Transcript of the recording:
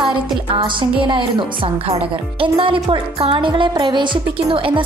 കാര്യത്തിൽ ആശങ്കയിലായിരുന്നു സംഘാടകർ. എന്നാൽ ഇപ്പോൾ കാണികളെ പ്രവേശിപ്പിക്കുന്നു എന്ന